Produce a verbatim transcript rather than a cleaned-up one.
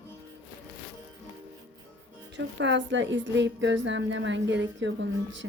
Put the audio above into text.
Çok fazla izleyip gözlemlemen gerekiyor bunun için.